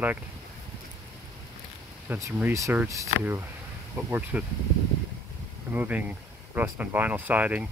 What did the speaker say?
Done some research to what works with removing rust on vinyl siding.